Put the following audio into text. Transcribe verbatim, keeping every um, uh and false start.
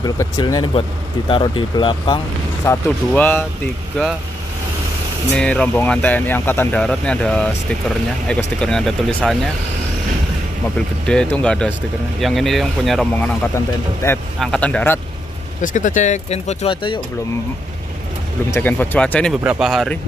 Mobil kecilnya ini buat ditaruh di belakang. Satu, dua, tiga. Ini rombongan T N I Angkatan Darat, ini ada stikernya. Eh, stikernya ada tulisannya. Mobil gede itu nggak ada stikernya. Yang ini yang punya rombongan Angkatan T N I, eh, Angkatan Darat. Terus kita cek info cuaca yuk. Belum belum cek info cuaca ini beberapa hari.